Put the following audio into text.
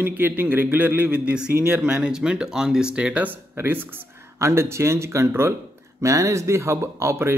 Communicating regularly with the senior management on the status, risks and change control. Manage the hub operation.